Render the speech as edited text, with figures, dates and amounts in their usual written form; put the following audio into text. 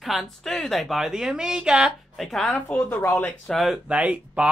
Cunts do. They buy the Omega. They can't afford the Rolex, so they buy